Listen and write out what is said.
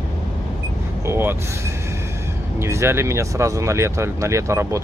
Вот. Не взяли меня сразу на лето работать.